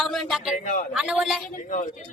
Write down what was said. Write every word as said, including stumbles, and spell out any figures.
Government doctor అన్న వాళ్ళే.